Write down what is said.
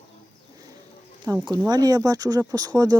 Там конвалія, я бачу, вже посходила.